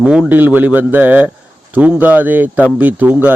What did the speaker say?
3இல் வெளிவந்த தூங்காதே தம்பி தூங்கா.